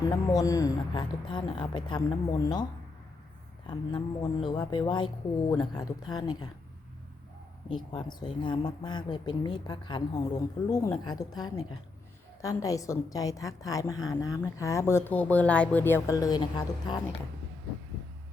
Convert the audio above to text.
น้ำมนต์นะคะ ทุกท่านเอาไปทำน้ำมนต์เนาะ ทำน้ำมนต์หรือว่าไปไหว้ครูนะคะ ทุกท่านนะคะ มีความสวยงามมากๆเลยเป็นมีดพระขรรค์ของหลวงพ่อลุ่งนะคะ ทุกท่านนะคะ ท่านใดสนใจทักทายมาหาน้ำนะคะ เบอร์โทรเบอร์ไลน์เบอร์เดียวกันเลยนะคะ ทุกท่านนะคะ